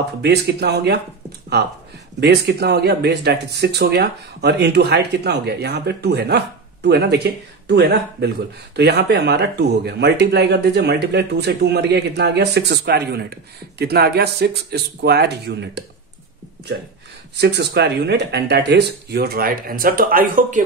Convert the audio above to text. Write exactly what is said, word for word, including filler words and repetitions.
Base कितना हो गया, हाफ। बेस कितना हो गया, base that is six हो गया, और इनटू हाइट कितना हो गया, यहाँ पे टू है ना, टू है ना, देखिए टू है ना, बिल्कुल। तो यहाँ पे हमारा टू हो गया, मल्टीप्लाई कर दीजिए, मल्टीप्लाई टू से टू मर गया, कितना आ गया six square unit, कितना आ गया six square unit. चलिए six square unit and that is your right answer. तो I hope कि।